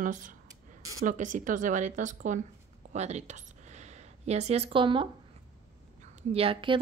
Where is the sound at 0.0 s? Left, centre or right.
Right.